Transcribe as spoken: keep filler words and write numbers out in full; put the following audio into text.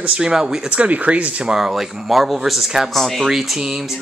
The stream out. We, it's gonna be crazy tomorrow. Like Marvel versus Capcom, three teams.